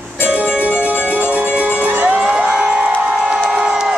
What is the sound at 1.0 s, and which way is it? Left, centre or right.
Music, left.